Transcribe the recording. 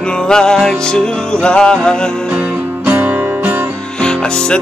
Like to lie. I said.